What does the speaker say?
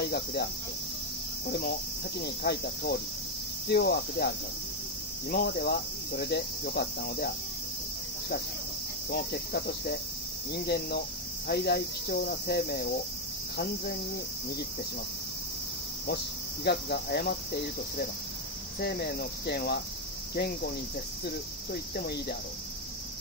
医学であって、これも先に書いた通り必要悪であるから、今まではそれでよかったのである。しかし、その結果として人間の最大貴重な生命を完全に握ってしまった。もし医学が誤っているとすれば、生命の危険は言語に絶すると言ってもいいであろう。